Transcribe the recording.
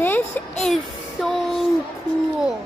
This is so cool.